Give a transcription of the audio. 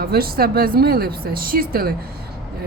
Ви ж себе змили все, щистили.